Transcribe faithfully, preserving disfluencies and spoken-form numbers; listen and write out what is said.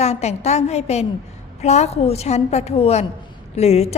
การแต่งตั้งให้เป็นพระครูชั้นประทวน หรือ